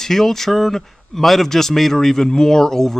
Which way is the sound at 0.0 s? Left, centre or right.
Centre.